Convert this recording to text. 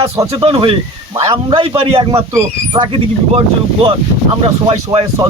সচেতন হয়ে আমরাই পারি একমাত্র প্রাকৃতিক বিপর্যয়ের উপর আমরা সবাই সবাই।